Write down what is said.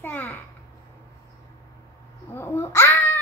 That? Ah!